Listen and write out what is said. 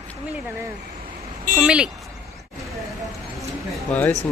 குமிழி தானே? குமிழி. வாய்ஸ்.